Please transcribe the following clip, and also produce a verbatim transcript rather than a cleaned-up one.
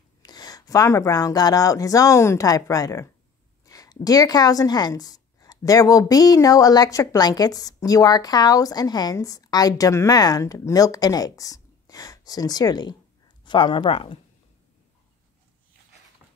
Farmer Brown got out his own typewriter. Dear cows and hens, there will be no electric blankets. You are cows and hens. I demand milk and eggs. Sincerely, Farmer Brown.